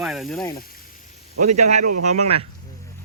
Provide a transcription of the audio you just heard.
ไม่น่ะอยู่ไหนนะ โอ้ที่เจ้าถ่ายรูปของมึงนะ